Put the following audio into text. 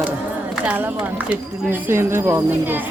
చాలా బాగుంది చెట్టు. సీనరీ బాగుందండి.